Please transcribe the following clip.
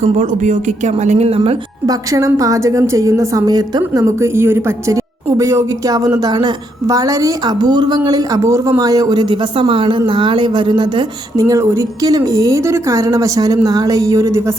ഉപയോഗിക്കാം. അല്ലെങ്കിൽ നമ്മൾ ഭക്ഷണം പാചകം ചെയ്യുന്ന സമയത്തും നമുക്ക് ഈ ഒരു പച്ചരി ഉപയോഗിക്കാവുന്നതാണ്. വളരെ അപൂർവങ്ങളിൽ അപൂർവമായ ഒരു ദിവസമാണ് നാളെ വരുന്നത്. നിങ്ങൾ ഒരിക്കലും ഏതൊരു കാരണവശാലും നാളെ ഈ ഒരു ദിവസം